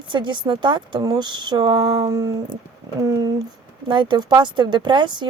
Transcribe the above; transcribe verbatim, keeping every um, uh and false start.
Це дійсно так, тому що, знаєте, впасти в депресію.